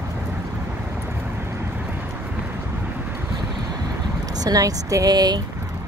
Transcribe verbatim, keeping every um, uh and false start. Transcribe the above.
It's a nice day.